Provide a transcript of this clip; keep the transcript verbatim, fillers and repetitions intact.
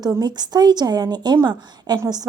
Mix થઈ જાય અને એમાં એનો.